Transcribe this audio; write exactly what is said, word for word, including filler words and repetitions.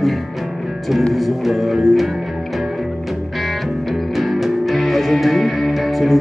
Télévision derrière lui. À genoux, télévision.